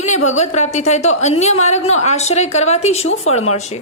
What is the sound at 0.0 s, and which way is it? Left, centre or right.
A woman's voice, left.